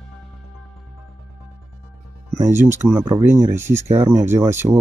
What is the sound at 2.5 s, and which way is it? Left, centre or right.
Speech, centre.